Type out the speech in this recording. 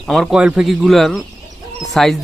আমার coil পাখিগুলার size.